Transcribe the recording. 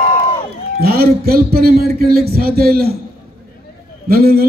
ಯಾರು ಕಲ್ಪನೆ ಮಾಡ್ಕೊಳ್ಳಿಕ್ಕೆ ಸಾಧ್ಯ ಇಲ್ಲ. ನನ್ನ.